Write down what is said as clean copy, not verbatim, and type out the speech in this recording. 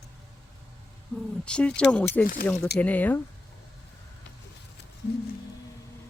7.5cm 정도 되네요.